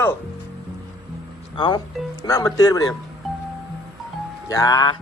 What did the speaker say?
เอา นอนบ่ตื่นบ่เนี่ย อย่า